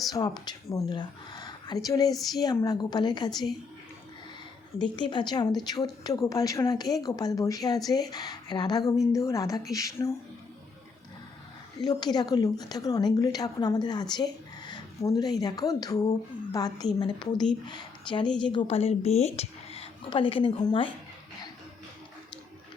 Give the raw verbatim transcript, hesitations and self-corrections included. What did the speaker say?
Soft বন্ধুরা। আর চলে এসেছি আমরা গোপালের কাছে। দেখতেই পাচ্ছ আমাদের ছোট্ট গোপাল সোনাকে, গোপাল বসে আছে, রাধা গোবিন্দ, রাধা কৃষ্ণ, লক্ষ্মী ঠাকুর, লোকনাথ ঠাকুর, অনেকগুলো ঠাকুর আমাদের আছে বন্ধুরা। এই দেখো ধূপ বাতি মানে প্রদীপ জ্বালিয়ে যে গোপালের বেড, গোপাল এখানে ঘুমায়।